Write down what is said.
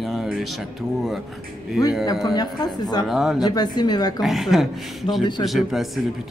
Les châteaux. Et, Oui, la première phrase, c'est voilà, ça. J'ai passé mes vacances dans des châteaux. J'ai passé depuis